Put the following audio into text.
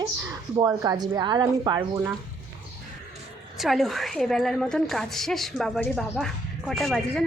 বর কাচবে, আর আমি পারবো না। চলো এবেলার মতন কাজ শেষ। বাবারে বাবা, কটা বাজে জানো?